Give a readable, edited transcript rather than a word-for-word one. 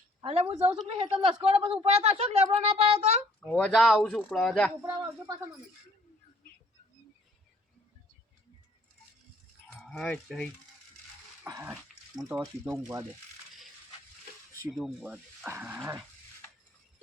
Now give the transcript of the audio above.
એટલે હું જઉં છું પેલી હેતર લસકોડે, પછી ઉપડાતા છો કે લેબડો ના પાડે તો? હવે જા, આવું છું ઉપડાવા, જા. ઉપડાવા આવજો પાછા મને. હાય જઈ, હાય, મને તો હવે સીધો ઊંઘવા દે, સીધો ઊંઘવા દે. હાય.